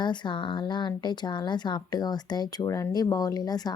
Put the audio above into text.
చాలా అంటే చాలా సాఫ్ట్గా వస్తాయి. చూడండి, బౌల్ ఇలా.